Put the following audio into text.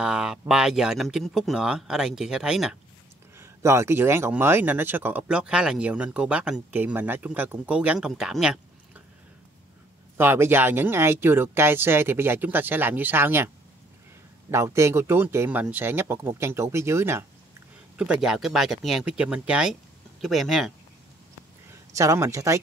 3 giờ 59 phút nữa, ở đây anh chị sẽ thấy nè. Rồi cái dự án còn mới nên nó sẽ còn upload khá là nhiều, nên cô bác anh chị mình chúng ta cũng cố gắng thông cảm nha. Rồi bây giờ những ai chưa được KYC thì bây giờ chúng ta sẽ làm như sau nha. Đầu tiên cô chú anh chị mình sẽ nhấp vào một trang chủ phía dưới nè. Chúng ta vào cái ba gạch ngang phía trên bên trái giúp em ha. Sau đó mình sẽ thấy.